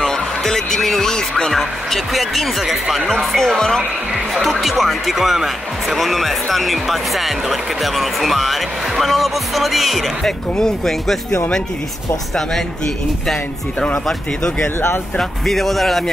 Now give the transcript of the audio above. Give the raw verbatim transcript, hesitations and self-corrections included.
Te le diminuiscono. Cioè, qui a Ginza che fanno? Non fumano? Tutti quanti come me, secondo me stanno impazzendo perché devono fumare, ma non lo possono dire. E comunque in questi momenti di spostamenti intensi tra una parte di Tokyo e l'altra vi devo dare la mia